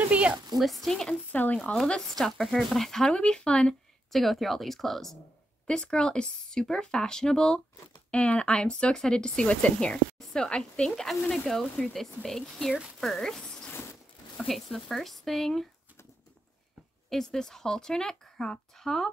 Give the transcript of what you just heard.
Be listing and selling all of this stuff for her, but I thought it would be fun to go through all these clothes. This girl is super fashionable and I am so excited to see what's in here. So I think I'm gonna go through this bag here first. Okay, so the first thing is this halter neck crop top.